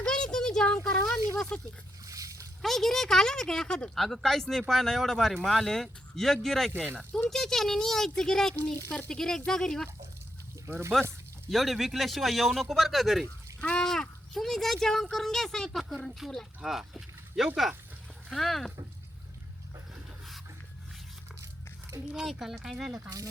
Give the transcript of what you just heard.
घरी तुम्ही जेवण करावा, मी बसते. काही गिऱ्हाईक आलं ना का एखादं? अगं काहीच नाही, पाय ना एवढा भारी माल आहे, एक गिरायक आहे ना. तुमच्या चॅने नाही यायचं गिऱ्हाईक, मी करते गिऱ्हाईक, जा घरी वा. बरं बस, एवढे विकल्याशिवाय येऊ नको बरं का घरी. हा, तुम्ही जा जेवण करून घ्या, स्वयंपाक करून ठेवलाय. हा, येऊ का? हा. गिऱ्हाईकाला काय झालं काय?